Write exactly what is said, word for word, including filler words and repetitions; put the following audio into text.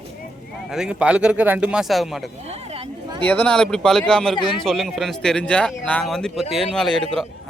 அது இங்கே பழுக்கறதுக்கு ரெண்டு மாதம் ஆக மாட்டேங்குது. இது எதனால் இப்படி பழுக்காமல் இருக்குதுன்னு சொல்லுங்கள் ஃப்ரெண்ட்ஸ் தெரிஞ்சால். நாங்கள் வந்து இப்போ தேன் வாழை எடுக்கிறோம்.